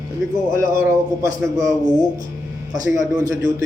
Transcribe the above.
Sabi ko, araw-araw ako pas nag-walk kasi nga doon sa duty.